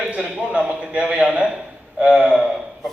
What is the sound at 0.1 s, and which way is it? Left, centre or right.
A man's voice, right.